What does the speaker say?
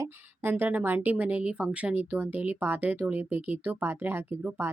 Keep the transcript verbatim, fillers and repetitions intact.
ನಂತರ ನಮ್ಮ ಆಂಟಿ ಮನೇಲಿ ಫಂಕ್ಷನ್ ಇತ್ತು ಅಂತೇಳಿ ಪಾತ್ರೆ ತೊಳಿಬೇಕಿತ್ತು, ಪಾತ್ರೆ ಹಾಕಿದ್ರು. ಪಾತ್ರೆ.